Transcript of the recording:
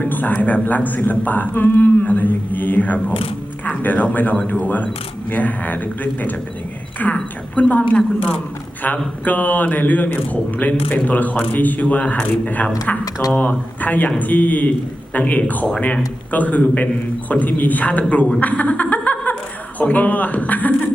เป็นสายแบบรักศิลปะ อืม อะไรอย่างนี้ครับผม ค่ะ เดี๋ยวต้องไปรอดูว่าเนื้อหาลึกๆเนี่ยจะเป็นยังไง ค่ะ ครับ คุณบอมล่ะคุณบอม ครับ ก็ในเรื่องเนี่ยผมเล่นเป็นตัวละครที่ชื่อว่าฮาริสนะครับ ค่ะ ก็ถ้าอย่างที่นางเอกขอเนี่ยก็คือเป็นคนที่มีชาติตระกูล ผมก็